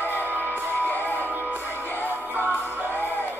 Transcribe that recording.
Take it from me.